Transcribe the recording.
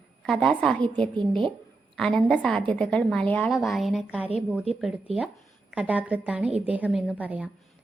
കഥാസാഹിത്യത്തിന്റെ അനന്ത സാധ്യതകൾ മലയാള വായനക്കാരെ ബോധ്യപ്പെടുത്തിയ കഥാകൃത്താണ് ഇദ്ദേഹമെന്ന് പറയാം.